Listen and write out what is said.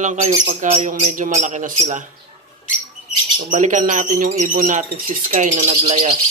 Lang kayo pagka yung medyo malaki na sila. So balikan natin yung ibon natin si Sky na naglayas.